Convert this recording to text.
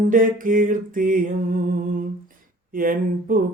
കീർത്തിയും N.